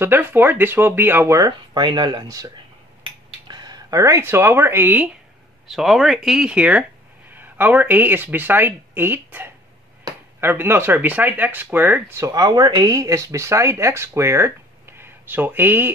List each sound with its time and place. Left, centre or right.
0.0 s speech: right
1.7 s speech: right
2.2 s speech: right
3.4 s a sound: right
3.9 s speech: right
5.7 s speech: centre; by 9.5 s right
10.1 s a sound: right
10.4 s speech: right
12.3 s speech: right